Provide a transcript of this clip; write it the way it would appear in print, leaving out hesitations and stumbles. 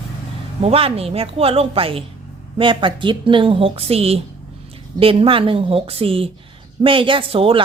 เมื่อวานนี่แม่ครัวลงไป แม่ประจิต164เด่นมา164แม่ยะโส